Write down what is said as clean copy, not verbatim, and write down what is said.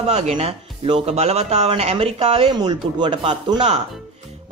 ලබාගෙන ලෝක බලවතා වන ඇමරිකාවේ මුල් පුටුවට පත් වුණා.